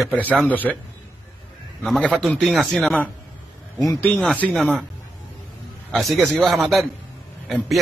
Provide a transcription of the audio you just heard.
Expresándose. Nada más que falta un team así nada más. Un team así nada más. Así que si vas a matar, empieza.